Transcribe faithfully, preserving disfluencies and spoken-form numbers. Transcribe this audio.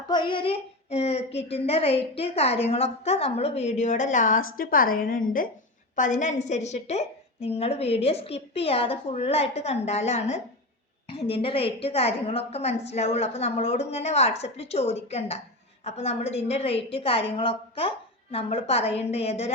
അപ്പോൾ ഈ ഒരു കിറ്റിന്റെ റേറ്റ് കാര്യങ്ങളൊക്കെ നമ്മൾ വീഡിയോയുടെ ലാസ്റ്റ് പറയണുണ്ട്. അപ്പം അതിനനുസരിച്ചിട്ട് നിങ്ങൾ വീഡിയോ സ്കിപ്പ് ചെയ്യാതെ ഫുള്ളായിട്ട് കണ്ടാലാണ് ഇതിന്റെ റേറ്റ് കാര്യങ്ങളൊക്കെ മനസ്സിലാവുള്ളൂ. അപ്പോൾ നമ്മളോട് ഇങ്ങനെ വാട്സപ്പിൽ ചോദിക്കണ്ട. അപ്പോൾ നമ്മൾ ഇതിന്റെ റേറ്റ് കാര്യങ്ങളൊക്കെ നമ്മൾ പറയുന്നുണ്ട്. ഏതൊരു.